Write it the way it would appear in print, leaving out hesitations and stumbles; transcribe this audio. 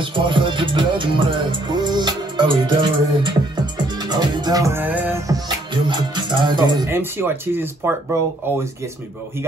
Bro, MC Artisan's part, bro, always gets me, bro. He